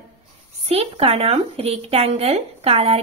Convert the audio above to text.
Shape का नाम rectangle, colour.